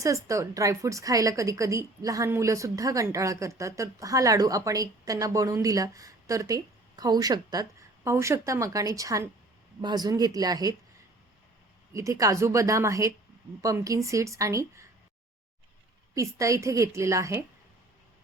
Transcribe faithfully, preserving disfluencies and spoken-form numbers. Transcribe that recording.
असतं, ड्रायफ्रूट्स खायला कधी कधी लहान मुलंसुद्धा कंटाळा करतात, तर हा लाडू आपण एक त्यांना बनवून दिला तर ते खाऊ शकतात. पाहू शकता, मकाणे छान भाजून घेतले आहेत. इथे काजू बदाम आहेत, पंपकिन सीड्स आणि पिस्ता इथे घेतलेला आहे.